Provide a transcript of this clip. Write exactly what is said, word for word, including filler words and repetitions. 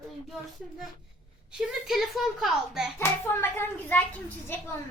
Görsün de. Şimdi telefon kaldı. Telefon bakalım güzel kim çizecek onu.